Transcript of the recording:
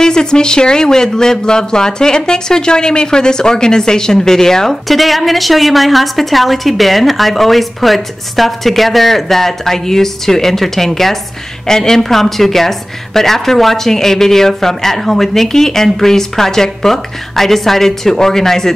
It's me, Sherry, with Live Love Latte, and thanks for joining me for this organization video. Today I'm going to show you my hospitality bin. I've always put stuff together that I use to entertain guests and impromptu guests, but after watching a video from At Home with Nikki and Bree's Project Book, I decided to organize it.